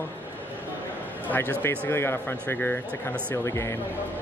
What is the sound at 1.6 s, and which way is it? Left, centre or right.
Speech, left.